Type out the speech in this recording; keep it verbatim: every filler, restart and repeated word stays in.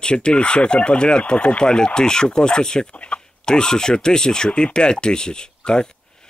Четыре человека подряд покупали тысячу косточек, тысячу, тысячу и пять тысяч. Так?